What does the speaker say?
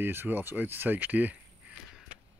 Ich so aufs alte Zeug stehe.